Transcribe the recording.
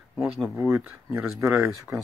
Можно будет, не разбирая всю